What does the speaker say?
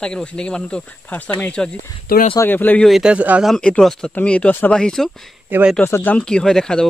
তাকে অচিনাকি মানুহটো ফাৰ্ষ্ট টাইম আহিছোঁ আজি। তো মানে চাওক, এইফালে ভিউ। এতিয়া যাম এইটো ৰাস্তাত, আমি এইটো ৰাস্তাৰ পৰা আহিছোঁ, এইবাৰ এইটো ৰাস্তাত যাম, কি হয় দেখা যাব।